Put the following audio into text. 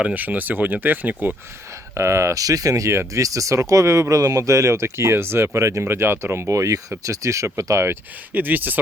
На сьогодні техніку. Шифенги 240 вибрали моделі, отакі з переднім радіатором, бо їх частіше питають. І 240.